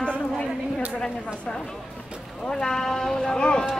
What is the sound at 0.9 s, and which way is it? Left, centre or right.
Speech, left.